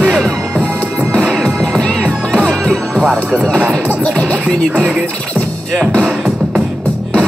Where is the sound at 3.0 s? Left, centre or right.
Centre.